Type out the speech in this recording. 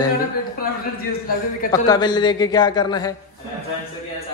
पक्का बिल दे के क्या करना है?